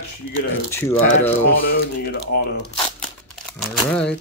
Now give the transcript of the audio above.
You get a two autos. Auto, and you get an auto. All right.